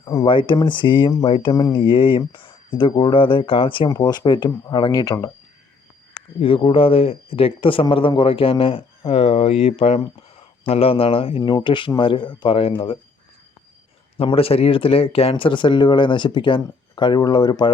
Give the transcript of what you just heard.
Vitamin സിയും vitamin എയും ഇത് കൂടാതെ കാൽസ്യം ഫോസ്ഫേറ്റും അടങ്ങിയിട്ടുണ്ട്. ഇതുകൂടാതെ രക്തസമ്മർദ്ദം കുറയ്ക്കാൻ ഈ പഴം നല്ലതെന്നാണ് ന്യൂട്രീഷ്യന്മാർ പറയുന്നത്. നമ്മുടെ ശരീരത്തിലെ ക്യാൻസർ സെല്ലുകളെ നശിപ്പിക്കാൻ കഴിവുള്ള ഒരു പഴം.